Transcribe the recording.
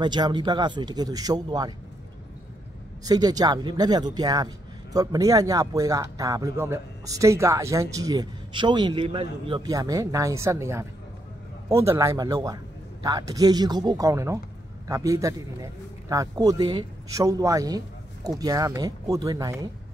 ဂျာမနီဘက်ကဆိုရင်တကယ်ဆိုရှုံးသွားတယ်စိတ်ဓာတ်ကျပြီလေ။မနက်ဖြန်ဆိုပြန်ရပြီ။ဆိုတော့မနေ့ကညပွဲကဒါဘယ်လိုပြောမလဲ stake ကအရမ်းကြီးတယ်ရှုံးရင်လေမှတ်လူပြီးတော့ပြန်မယ်နိုင်ရင်ဆက်နေရမယ် on the line မှာလောက်ရတာ။ဒါတကယ်ရင်ခုန်ဖို့ကောင်းတယ်နော်ဒါပရိသတ်တွေအနေနဲ့ဒါကိုယ်တင်ရှုံးသွားရင်ကိုပြန်ရမယ်ကိုသွင်းနိုင်ရင်။